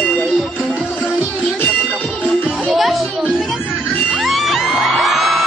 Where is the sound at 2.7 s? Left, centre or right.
Centre.